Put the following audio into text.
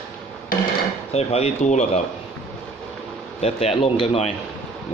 ใส่ผักอีตู่แล้วก็แตะๆ ลงจักหน่อย